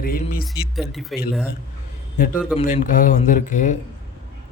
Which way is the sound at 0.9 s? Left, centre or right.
Centre.